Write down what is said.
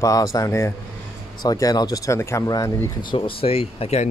Bars down here. So again, I'll just turn the camera around and you can sort of see. Again,